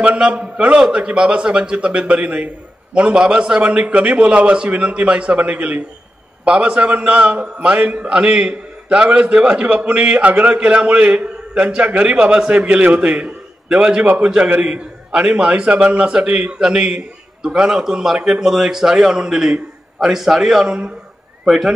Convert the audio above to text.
बाबासाहेबांना कळलं होतं की बाबासाहेबांची तब्येत बरी नाही, म्हणून बाबासाहेबांनी कमी बोलावं अशी विनंती माईसाहेबांनी केली. बाबासाहेबांना माई आणि त्यावेळेस देवाजी बापूंनी आग्रह केल्यामुळे त्यांच्या घरी बाबासाहेब गेले होते, देवाजी बापूंच्या घरी. आणि माईसाहेबांनासाठी त्यांनी दुकानातून मार्केटमधून एक साडी आणून दिली आणि साडी आणून पैठणी.